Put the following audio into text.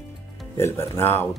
El burnout,